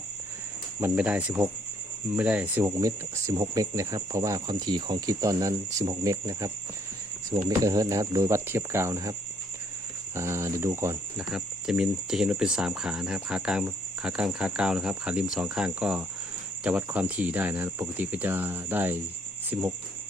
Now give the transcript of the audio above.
มันไม่ได้ 16 ไม่ได้ 16 เมตร 16 เมกนะครับ เพราะว่าความถี่ของคริสตัลนั้น 16 เมกนะครับ 16 เมกะเฮิรตซ์นะครับ โดยวัดเทียบกาวนะครับ เดี๋ยวดูก่อนนะครับ จะเห็นว่าเป็น 3 ขานะครับ ขากลางขากลางขากาวนะครับ ขาริมสองข้างก็ จะวัดความถี่ได้นะ ปกติก็จะได้ 16